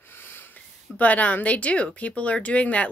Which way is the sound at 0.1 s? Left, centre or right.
Left.